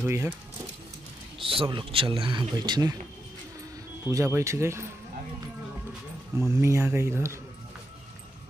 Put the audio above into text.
हुई है, सब लोग चल रहे हैं बैठने। पूजा बैठ गई, मम्मी आ गई इधर।